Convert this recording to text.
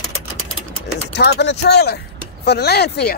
It's tarping a trailer for the landfill.